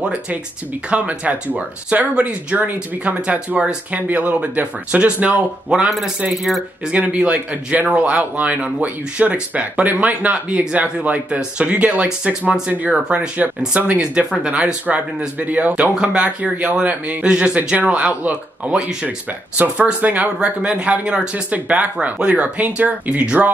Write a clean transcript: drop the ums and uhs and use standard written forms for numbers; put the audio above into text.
What it takes to become a tattoo artist. So everybody's journey to become a tattoo artist can be a little bit different. So just know what I'm gonna say here is gonna be like a general outline on what you should expect, but it might not be exactly like this. So if you get like 6 months into your apprenticeship and something is different than I described in this video, don't come back here yelling at me. This is just a general outlook on what you should expect. So first thing, I would recommend having an artistic background. Whether you're a painter, if you draw,